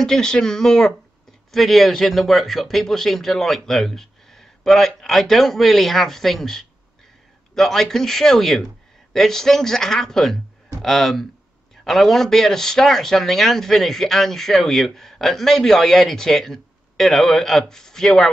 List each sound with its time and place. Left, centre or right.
0.0 s speech: centre